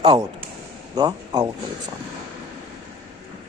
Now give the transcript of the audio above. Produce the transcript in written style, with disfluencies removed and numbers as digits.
Аут. Да? Аут, Олександр.